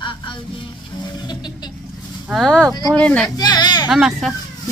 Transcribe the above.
Ờ, cô lên này. Mama sao?